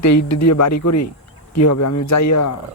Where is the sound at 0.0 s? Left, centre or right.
Left.